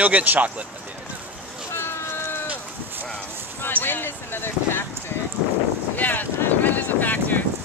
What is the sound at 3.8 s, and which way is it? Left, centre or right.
Speech, left.